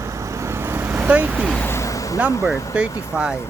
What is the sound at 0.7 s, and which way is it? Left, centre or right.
Vehicle, right.